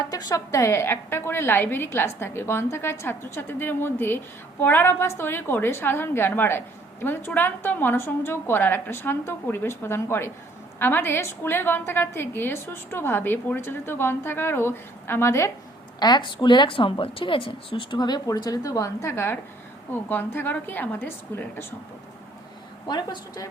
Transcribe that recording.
প্রত্যেক সপ্তাহে একটা করে লাইব্রেরি ক্লাস থাকে। গ্রন্থাগার ছাত্রছাত্রীদের মধ্যে পড়ার অভ্যাস তৈরি করে সাধারণ জ্ঞান বাড়ায় এবং চূড়ান্ত মনসংযোগ করার একটা শান্ত পরিবেশ প্রদান করে। আমাদের স্কুলের গ্রন্থাগার থেকে সুষ্ঠুভাবে পরিচালিত গ্রন্থাগারও আমাদের এক স্কুলের এক সম্পদ, ঠিক আছে? সুষ্ঠুভাবে পরিচালিত গ্রন্থাগারও কি আমাদের স্কুলের একটা সম্পদ। পরের প্রশ্ন হচ্ছে,